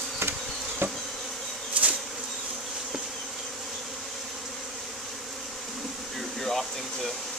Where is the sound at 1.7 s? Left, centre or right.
Right.